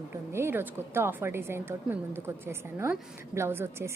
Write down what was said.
ఉంటుంది. ఈరోజు కొత్త ఆఫర్ డిజైన్ తోటి మేము ముందుకు వచ్చేసాను. బ్లౌజ్ వచ్చేసి.